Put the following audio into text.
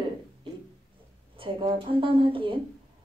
제가 판단하기엔.